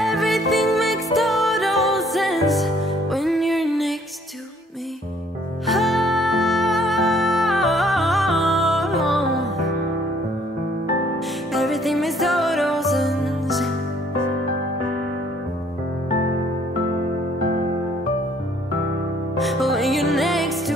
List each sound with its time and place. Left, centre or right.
0.0 s music: centre
5.7 s music: centre
11.5 s music: centre
19.3 s music: centre